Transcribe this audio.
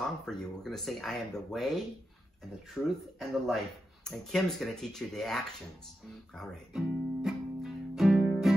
For you. We're going to sing I Am the Way and the Truth and the Life. And Kim's going to teach you the actions. All right.